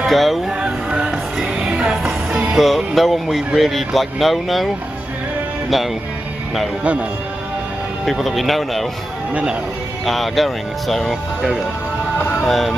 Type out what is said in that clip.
Go. But no one we really like know. No. No. No. People that we know No. Are going, so Go go.